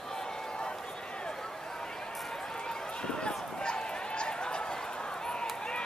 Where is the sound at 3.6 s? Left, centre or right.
Left.